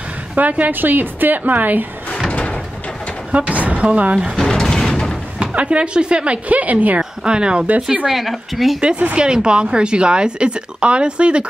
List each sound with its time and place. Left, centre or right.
0.4 s a woman's voice: right
3.3 s speech: right
4.5 s music: centre
5.4 s speech: right
7.0 s speech: right
8.1 s a woman's voice: centre
8.8 s speech: right